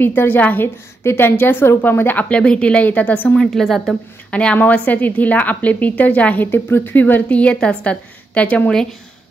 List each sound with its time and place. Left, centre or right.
0.0 s a woman's voice: centre